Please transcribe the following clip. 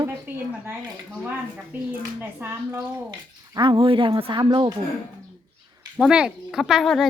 ไปปีนมาได้แหละ เมื่อวานก็ปีนได้ 3 โล อ้าว เฮ้ย ได้มา 3 โลພຸ້ນ ບໍ່ແມ່ ເຂົາໄປຮອດໄດ້